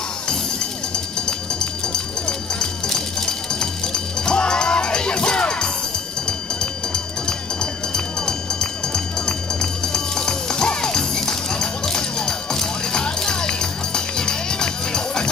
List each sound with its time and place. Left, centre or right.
1.2 s run: centre